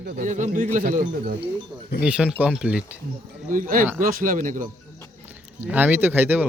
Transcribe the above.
এরকম দুই গ্লাস হলো। Mission complete. দুই এই গ্লাস লাবে না এগুলো। আমি তো খাইতে পারলাম।